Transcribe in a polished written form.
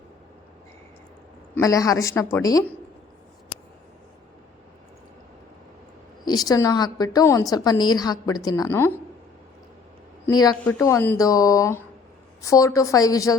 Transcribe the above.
ಆಮೇಲೆ ಅರಿಶಿನ ಪುಡಿ, ಇಷ್ಟನ್ನು ಹಾಕಿಬಿಟ್ಟು ಒಂದು ಸ್ವಲ್ಪ ನೀರು ಹಾಕಿಬಿಡ್ತೀನಿ ನಾನು. ನೀರು ಹಾಕ್ಬಿಟ್ಟು ಒಂದು 4 to 5 whistle.